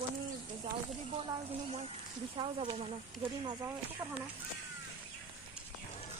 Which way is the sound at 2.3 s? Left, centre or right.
Right.